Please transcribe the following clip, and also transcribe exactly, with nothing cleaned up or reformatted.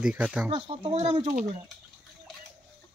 दिखाता हूँ।